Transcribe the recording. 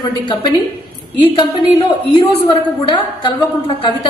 Company. ఈ కంపెనీలో ఈ రోజు వరకు కూడా కల్వకుంట్ల కవిత.